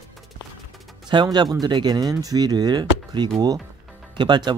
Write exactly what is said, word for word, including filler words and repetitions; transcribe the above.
사용자분들에게는 주의를, 그리고 개발자.